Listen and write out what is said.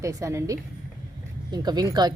వేసానండి. ఇంకా వింకా.